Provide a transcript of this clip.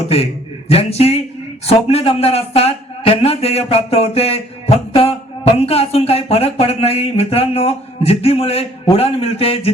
होते. ज्यांची स्वप्ने दमदार असतात त्यांनाच ध्येय प्राप्त होते. फक्त पंख असून काही फरक पडत नाही मित्रांनो, जिद्दीमुळे उडान मिळते.